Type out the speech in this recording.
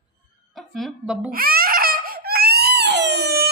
Babbu.